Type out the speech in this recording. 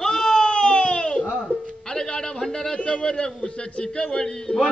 हो! अरे गाडा भंडारा चवर ऊस चिकवळी.